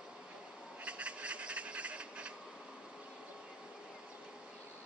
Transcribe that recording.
(no speech)